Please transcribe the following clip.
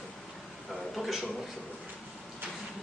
Поки що у нас все добре.